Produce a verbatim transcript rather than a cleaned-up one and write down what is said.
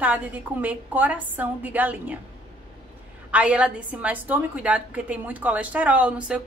De comer coração de galinha. Aí ela disse, mas tome cuidado porque tem muito colesterol, não sei o